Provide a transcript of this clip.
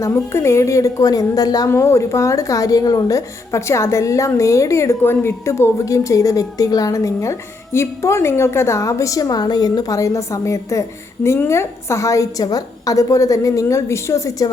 നമുക്ക് നേടിയെടുക്കുവാൻ എന്തെല്ലാമോ ഒരുപാട് കാര്യങ്ങളുണ്ട്. പക്ഷെ അതെല്ലാം നേടിയെടുക്കുവാൻ വിട്ടുപോവുകയും ചെയ്ത വ്യക്തികളാണ് നിങ്ങൾ. ഇപ്പോൾ നിങ്ങൾക്കത് ആവശ്യമാണ് എന്ന് പറയുന്ന സമയത്ത് നിങ്ങൾ സഹായിച്ചവർ, അതുപോലെ തന്നെ നിങ്ങൾ വിശ്വസിച്ചവർ.